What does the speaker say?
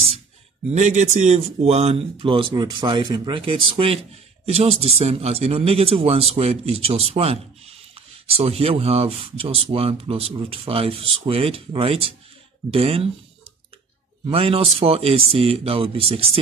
Negative 1 plus root 5 in bracket squared is just the same as, negative 1 squared is just 1. So here we have just 1 plus root 5 squared, right? Then minus 4ac, that will be 16.